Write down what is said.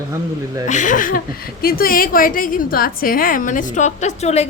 আলহামদুলিল্লাহ। কিন্তু এই কয়টাই কিন্তু আছে, হ্যাঁ, মানে স্টকটা চলে।